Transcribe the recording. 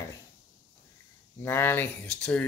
90 is 2